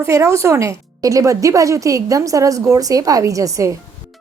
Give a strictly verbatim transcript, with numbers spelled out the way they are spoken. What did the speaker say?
ફેરવશો ને એટલે બધી બાજુથી એકદમ સરસ ગોળ શેપ આવી જશે.